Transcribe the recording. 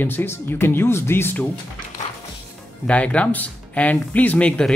You can use these two diagrams and please make the